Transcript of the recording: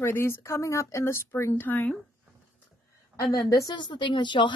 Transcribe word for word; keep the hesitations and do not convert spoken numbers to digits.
For these coming up in the springtime. And then this is the thing that y'all